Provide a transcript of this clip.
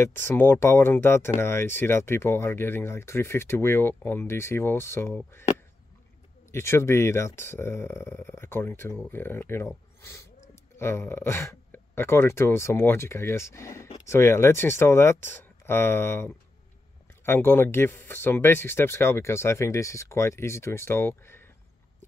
More power than that, and I see that people are getting like 350 wheel on these Evos, so it should be that according to you know, according to some logic, I guess. So yeah, let's install that. I'm gonna give some basic steps how, because I think this is quite easy to install.